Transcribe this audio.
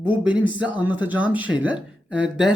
Bu benim size anlatacağım şeyler ders.